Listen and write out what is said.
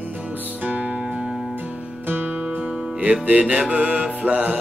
if they never fly?